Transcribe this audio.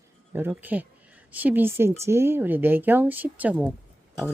요렇게 12cm, 우리 내경 10.5.